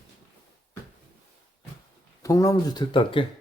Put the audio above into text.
통나무 주택답게.